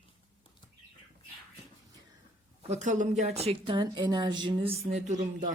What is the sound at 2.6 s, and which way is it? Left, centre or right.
A woman's voice, right.